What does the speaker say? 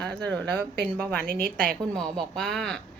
สรุปแล้วเป็นเบาหวานนิดๆแต่คุณหมอบอกว่า